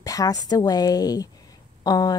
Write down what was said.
Passed away on